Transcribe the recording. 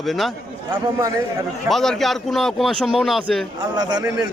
হবে না? বাজার কি আর কোনো কমার সম্ভাবনা আছে? আল্লাহ জানে।